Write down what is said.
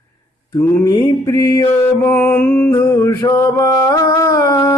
তুমি প্রিয় বন্ধু সবার।